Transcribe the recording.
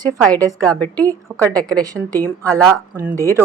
5 days కాబట్టి ఒక decoration theme అలా ఉంది.